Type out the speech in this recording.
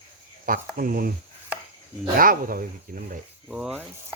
ปักมันมุน แล้วผู้เฒ่าสิกินน้ำได้ โอ้ย